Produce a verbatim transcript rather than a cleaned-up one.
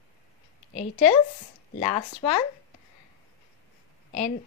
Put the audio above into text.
It is last one, N.